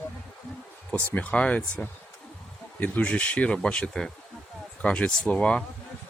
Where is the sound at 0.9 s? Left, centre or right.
Centre.